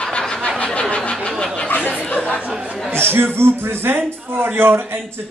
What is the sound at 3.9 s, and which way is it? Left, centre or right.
Speech, right.